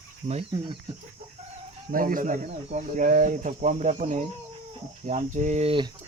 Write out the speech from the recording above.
नाही नाही दिसणार. शेळ्या इथं कोंबड्या पण आहे. हे आमचे.